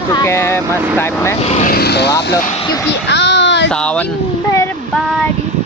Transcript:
चुके हैं मस्त टाइप में। तो आप लोग क्योंकि आज सावन दिन भर बारिश।